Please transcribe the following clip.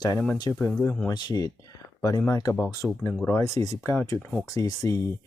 จ่ายน้ำมันเชื้อเพลิงด้วยหัวฉีด ปริมาตรกระบอกสูบ 149.6 ซีซี